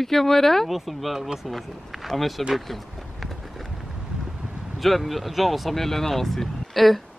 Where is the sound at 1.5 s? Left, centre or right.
Centre.